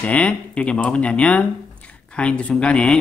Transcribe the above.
때 여기 뭐가 붙냐면 kind 중간에.